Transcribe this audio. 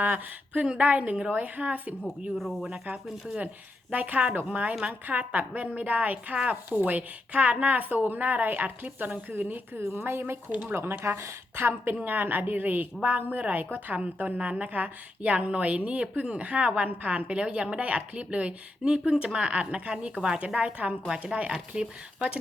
เพิ่งได้ 156 ยูโรนะคะเพื่อนๆ ได้ค่าดอกไม้มั้งค่าตัดแว่นไม่ได้ ค่าป่วย ค่าหน้าโทรมหน้าไรอัดคลิปตอนกลางคืนนี่คือไม่คุ้มหรอกนะคะทำเป็นงานอดิเรกว่างเมื่อไหร่ก็ทำตอนนั้นนะคะ อย่างหน่อยนี่เพิ่ง 5 วันผ่านไปแล้วยังไม่ได้อัดคลิปเลย นี่เพิ่งจะมาอัดนะคะ นี่กว่าจะได้ทำกว่าจะได้อัดคลิป เพราะฉะ